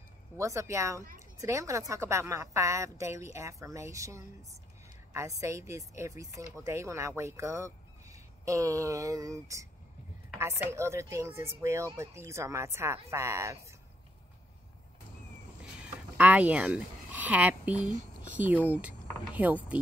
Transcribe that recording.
What's up, y'all? Today I'm going to talk about my 5 daily affirmations. I say this every single day when I wake up, and I say other things as well, but these are my top 5. I am happy, healed, healthy.